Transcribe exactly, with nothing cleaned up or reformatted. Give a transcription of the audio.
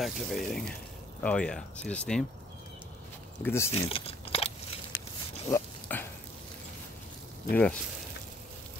Activating. Oh yeah, see the steam? Look at the steam. Look. Look at this.